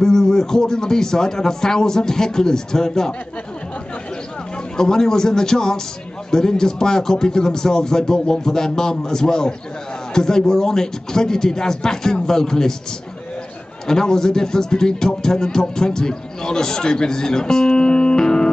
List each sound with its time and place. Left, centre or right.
0.0 s a man's voice: centre
4.7 s a man's voice: centre
13.8 s a man's voice: centre